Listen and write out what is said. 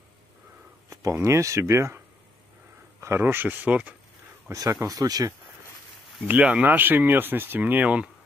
Вполне себе хороший сорт. Во всяком случае, для нашей местности мне он